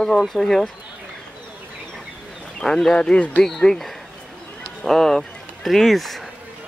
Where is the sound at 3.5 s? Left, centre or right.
Centre.